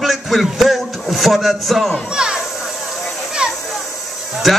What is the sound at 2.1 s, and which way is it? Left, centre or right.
Speech, centre.